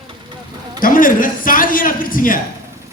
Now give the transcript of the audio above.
தமிழர்களை சாதியா பிரிச்சுங்க.